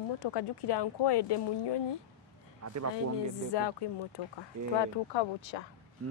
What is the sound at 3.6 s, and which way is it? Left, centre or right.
Speech, left.